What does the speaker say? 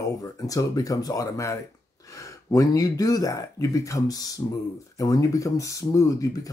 Over until it becomes automatic. When you do that, you become smooth. And when you become smooth, you become